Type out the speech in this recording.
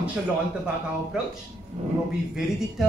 Nonchalant about our approach. We will be very determined.